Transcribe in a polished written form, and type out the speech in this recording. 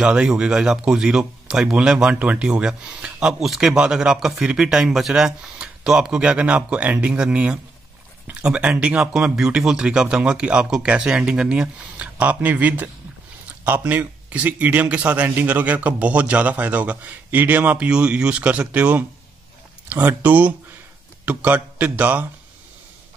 ज़्यादा ही हो गया गाइस, आपको 05 बोलना है, 120 हो गया। अब उसके बाद अगर आपका फिर भी टाइम बच रहा है तो आपको क्या करना है, आपको एंडिंग करनी है। अब एंडिंग आपको मैं ब्यूटीफुल तरीका बताऊंगा कि आपको कैसे एंडिंग करनी है। आपने किसी ईडियम के साथ एंडिंग करोगे आपका बहुत ज़्यादा फायदा होगा। ईडियम आप यूज़ कर सकते हो to cut the.